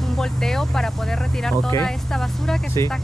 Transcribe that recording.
Un volteo para poder retirar toda esta basura que se está